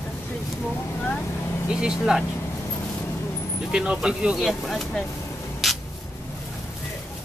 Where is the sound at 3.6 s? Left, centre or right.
Centre.